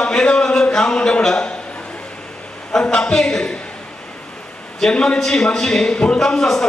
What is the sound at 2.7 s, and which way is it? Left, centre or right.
Speech, centre.